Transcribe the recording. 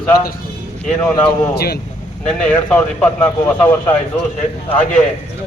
ಏನು ನಾವು ನಿನ್ನೆ 2024 ಹೊಸ ವರ್ಷ ಆಯಿತು. ಹಾಗೆ.